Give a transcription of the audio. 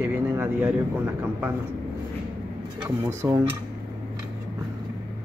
Que vienen a diario con las campanas, como son.